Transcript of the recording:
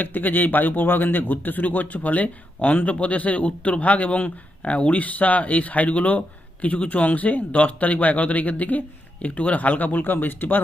থেকে যে বায়ু প্রবাহ এখান থেকে ঘুরতে শুরু করছে, ফলে অন্ধ্রপ্রদেশের উত্তর ভাগ এবং উড়িষ্যা এই সাইডগুলো কিছু কিছু অংশে 10 তারিখ বা 11 তারিখের দিকে একটু করে হালকা ফুলকা বৃষ্টিপাত।